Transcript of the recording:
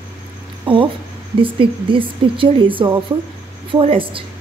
Of this picture is of forest.